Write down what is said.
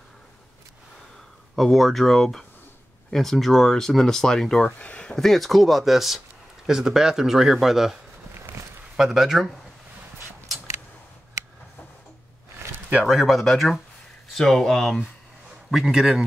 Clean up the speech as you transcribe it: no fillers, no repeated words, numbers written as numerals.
A wardrobe and some drawers, and then a sliding door. The thing that's cool about this is that the bathroom's right here by the bedroom. Yeah, right here by the bedroom. So we can get in and